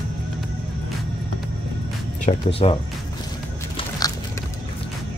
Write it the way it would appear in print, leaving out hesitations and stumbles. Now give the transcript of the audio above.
Check this out.